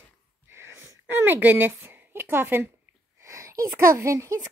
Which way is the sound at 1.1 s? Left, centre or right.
Right.